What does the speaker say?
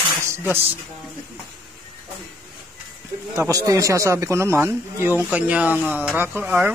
Gas. Tapos ito yung sinasabi ko naman, yung kanyang rocker arm.